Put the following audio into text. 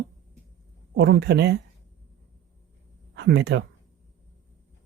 오른편에 한 매듭.